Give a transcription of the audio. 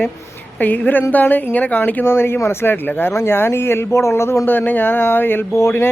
ഇവരെന്താണ് ഇങ്ങനെ കാണിക്കുന്നതെന്ന് എനിക്ക് മനസ്സിലായിട്ടില്ല. കാരണം ഞാൻ ഈ എൽ ബോർഡ് ഉള്ളത് കൊണ്ട് തന്നെ ഞാൻ ആ എൽ ബോർഡിനെ